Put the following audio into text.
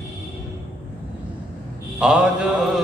আজ।